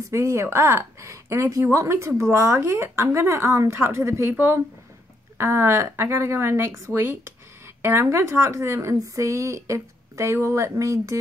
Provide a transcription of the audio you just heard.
Video up. And if you want me to vlog it, I'm gonna talk to the people. I gotta go in next week, and I'm gonna talk to them and see if they will let me do.